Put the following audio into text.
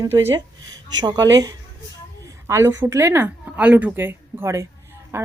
কিন্তু এই যে সকালে আলো ফুটলে না আলো ঢুকে ঘরে। আর।